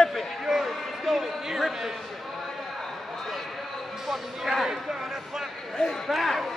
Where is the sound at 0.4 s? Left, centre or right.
Centre.